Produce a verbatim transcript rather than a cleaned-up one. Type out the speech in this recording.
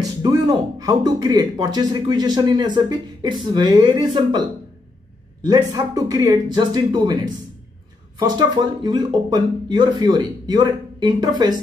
Do you know how to create purchase requisition in S A P? It's very simple. Let's have to create just in two minutes. First of all, you will open your Fiori, your interface.